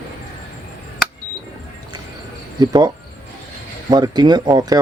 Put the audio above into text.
ഇപ്പോൾ working okay.